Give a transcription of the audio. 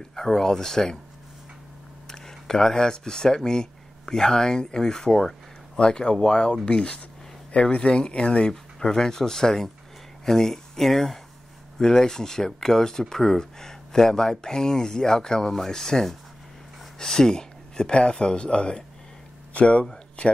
Are all the same. God has beset me behind and before like a wild beast. Everything in the provincial setting and the inner relationship goes to prove that my pain is the outcome of my sin. See the pathos of it. Job chapter